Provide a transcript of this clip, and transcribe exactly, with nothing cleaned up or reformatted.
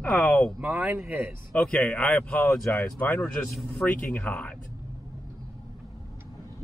Oh. Mine, his. Okay, I apologize. Mine were just freaking hot.